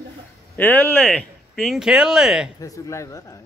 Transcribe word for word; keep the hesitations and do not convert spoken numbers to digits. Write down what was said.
एले पिङ खेलले। Facebook live हो।